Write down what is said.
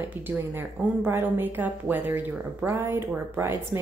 Might be doing their own bridal makeup, whether you're a bride or a bridesmaid.